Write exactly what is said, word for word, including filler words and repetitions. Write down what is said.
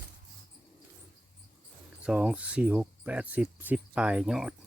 สอง สี่ หก แปด สิบ สิบปลายยอด